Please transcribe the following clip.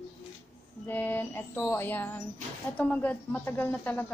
Then, ito, ayan. Ito matagal na talaga.